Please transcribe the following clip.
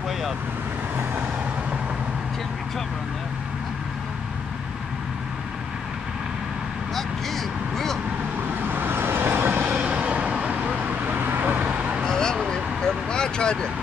Way out there. Can't recover on that. Not can, will. Now that one, I tried to.